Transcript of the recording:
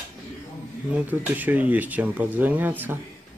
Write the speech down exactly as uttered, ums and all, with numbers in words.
Ну, тут еще есть чем подзаняться.